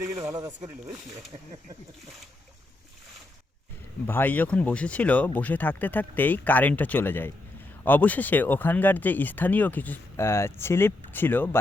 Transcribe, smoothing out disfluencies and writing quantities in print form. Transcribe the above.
গেলে ভালো কাজ করিল, বুঝলে। ভাই যখন বসেছিল, বসে থাকতে থাকতেই কারেন্টটা চলে যায়। অবশেষে ওখানকার যে স্থানীয় কিছু ছেলে ছিল বা।